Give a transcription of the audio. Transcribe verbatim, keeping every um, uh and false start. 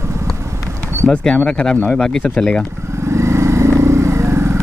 बस कैमरा ख़राब ना हो, बाकी सब चलेगा।